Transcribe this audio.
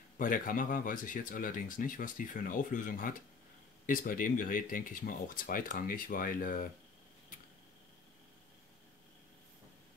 Bei der Kamera weiß ich jetzt allerdings nicht, was die für eine Auflösung hat. Ist bei dem Gerät, denke ich mal, auch zweitrangig, weil